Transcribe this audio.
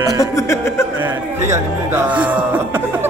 네, 게이 아닙니다.